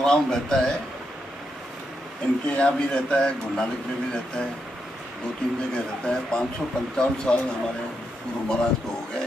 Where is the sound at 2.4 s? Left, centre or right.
Centre.